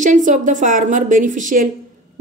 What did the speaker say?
Of the farmer beneficial?